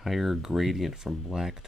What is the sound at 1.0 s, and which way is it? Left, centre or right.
Speech, centre.